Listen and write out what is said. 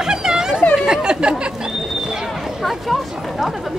My gosh, there's a lot of them.